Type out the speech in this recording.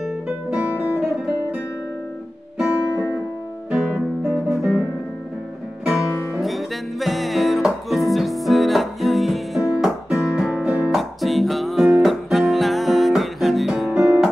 그댄 외롭고 쓸쓸한 여인, 끝이 없는 방랑을 하는.